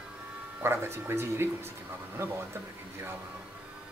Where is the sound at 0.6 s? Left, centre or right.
Right.